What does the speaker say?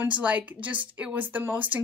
Like, just, it was the most